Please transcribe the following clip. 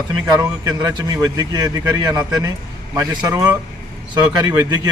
प्राथमिक आरोग्य केंद्राचे मी वैद्यकीय अधिकारी या नात्याने माझे सर्व सहकारी वैद्यकीय.